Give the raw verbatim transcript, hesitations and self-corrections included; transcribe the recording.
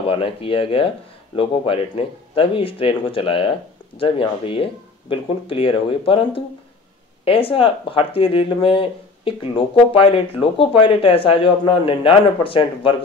रवाना किया गया लोको पायलट ने, तभी इस ट्रेन को चलाया जब यहाँ पे ये बिल्कुल क्लियर हो गई। परंतु ऐसा भारतीय रेल में एक loco pilot loco pilot ऐसा है जो अपना निन्यानवे परसेंट वर्क।